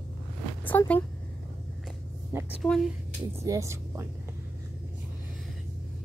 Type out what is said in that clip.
Something. Next one is this one.